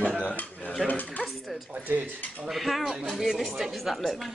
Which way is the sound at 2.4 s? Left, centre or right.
Centre.